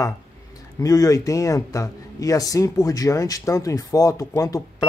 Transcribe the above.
1080 e assim por diante, tanto em foto quanto